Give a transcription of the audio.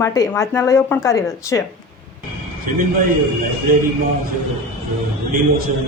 માટે વાંચનાલયો પણ કાર્યરત છે. જમીનભાઈ, લાઇબ્રેરીમાં જે વડીલો છે.